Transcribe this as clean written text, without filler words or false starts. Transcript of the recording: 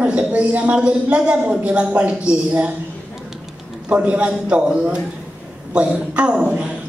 No se puede ir a Mar del Plata porque va cualquiera, porque van todos. Bueno, ahora.